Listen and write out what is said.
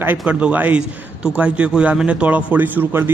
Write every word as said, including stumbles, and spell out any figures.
कर दो गाइस। तो गाइस देखो यार मैंने तोड़ा फोड़ी शुरू कर दी।